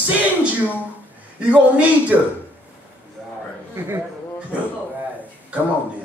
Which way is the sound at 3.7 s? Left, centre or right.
Right.